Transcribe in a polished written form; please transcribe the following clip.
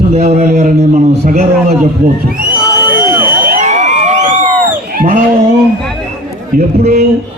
దేవరాయలు గారని మనం సగర్వంగా చెప్పుకోవచ్చు. మనం ఎప్పుడు